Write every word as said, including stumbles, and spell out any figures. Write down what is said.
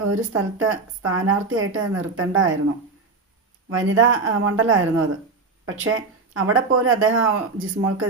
ഒരു സ്ഥലത്ത് സ്ഥാനാർത്ഥിയായിട്ട് നിർത്തേണ്ടതായിരുന്നു. വനിതാ മണ്ഡലമായിരുന്നു അത്. പക്ഷേ അവിടെ പോലും അദ്ദേഹം ജിസ്മോൾക്ക്.